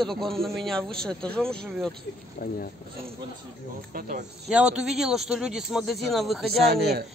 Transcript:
Только он на меня выше этажом живет. Понятно. Я вот увидела, что люди с магазина, выходя, они